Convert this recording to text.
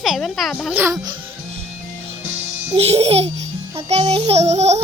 ใส่แว่นตาดาว เราก็ไม่รู้